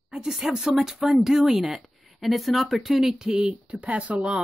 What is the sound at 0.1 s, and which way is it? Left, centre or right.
Speech, centre.